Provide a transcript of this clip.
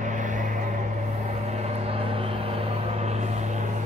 (no speech)